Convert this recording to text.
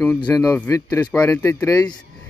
19 23 43.